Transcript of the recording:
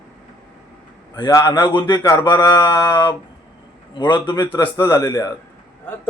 या अनागोंदी कारभारामुळं तुम्ही त्रस्त झालेले आहात.